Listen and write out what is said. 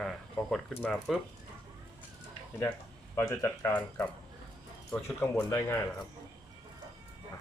พอกดขึ้นมาปุ๊บ ทีนี้เราจะจัดการกับ ตัวชุดข้างบนได้ง่ายแล้วครับ